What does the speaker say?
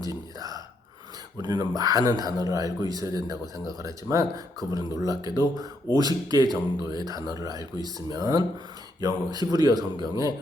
우리는 많은 단어를 알고 있어야 된다고 생각을 하지만 그분은 놀랍게도 50개 정도의 단어를 알고 있으면 히브리어 성경에